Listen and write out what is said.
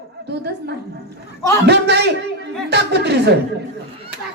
दूधच नाही. दूध नाही, टाक कुत्रीच.